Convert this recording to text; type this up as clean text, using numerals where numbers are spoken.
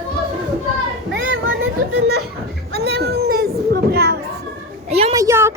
Вони тут вони вниз пробралися. Йо-моє.